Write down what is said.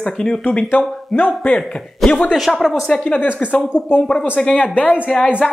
Aqui no YouTube, então não perca. E eu vou deixar para você aqui na descrição um cupom para você ganhar R$ 10.